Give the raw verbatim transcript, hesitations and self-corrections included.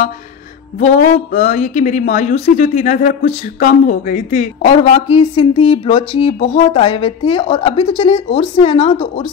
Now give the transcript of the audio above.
वो ये कि मेरी मायूसी जो थी ना ज़रा कुछ कम हो गई थी। और बाकी सिंधी बलोची बहुत आए हुए थे। और अभी तो चले उर्स है ना, तो उर्स।